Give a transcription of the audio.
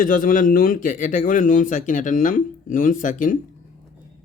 জজমালা নুনকে, এটাকে বলে নুন সাকিন, এটার নাম নুন সাকিন।